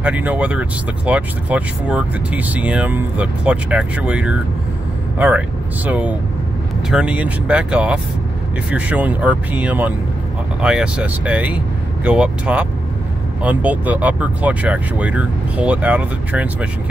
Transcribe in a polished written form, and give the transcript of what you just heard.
How do you know whether it's the clutch, the clutch fork, the TCM, the clutch actuator? All right, so turn the engine back off. If you're showing RPM on ISSA, go up top, unbolt the upper clutch actuator, pull it out of the transmission